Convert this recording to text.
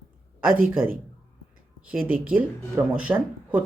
अधिकारी हे देखील प्रमोशन होतं.